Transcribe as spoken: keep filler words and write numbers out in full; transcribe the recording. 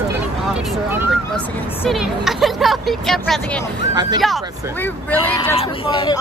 Uh, sir, I think pressing it. I know, he kept pressing it. I think Y'all, he pressed it. We really just performed.